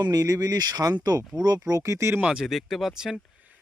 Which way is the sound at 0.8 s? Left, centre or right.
Right.